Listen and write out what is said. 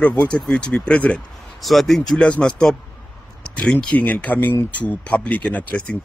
Have voted for you to be president. So I think Julius must stop drinking and coming to public and addressing.